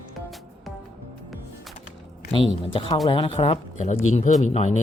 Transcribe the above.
นี่มันจะเข้าแล้วนะครับ เดี๋ยวเรายิงเพิ่มอีกหน่อยนึง